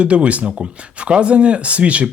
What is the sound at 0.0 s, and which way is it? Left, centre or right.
Speech, right.